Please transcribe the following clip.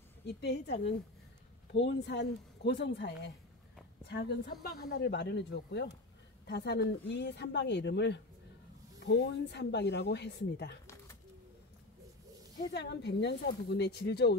이때 해장은 보은산 고성사에 작은 선방 하나를 마련해 주었고요. 다사는 이 산방의 이름을 보은산방이라고 했습니다. 해장은 백련사 부근의 질 좋은